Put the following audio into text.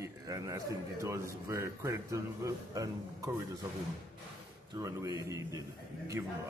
And I think it was very creditable and courageous of him to run the way he did, given.